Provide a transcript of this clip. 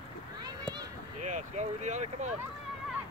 Yes, go, Leona, come on.